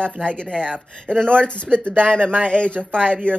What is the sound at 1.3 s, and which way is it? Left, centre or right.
Speech, left.